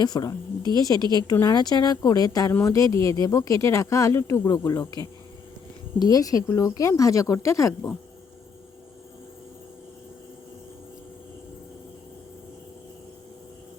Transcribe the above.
ফোড়ন দিয়ে সেটিকে একটু নাড়াচাড়া করে তার মধ্যে দিয়ে দেব কেটে রাখা আলুর টুকরোগুলোকে। দিয়ে সেগুলোকে ভাজা করতে থাকবো।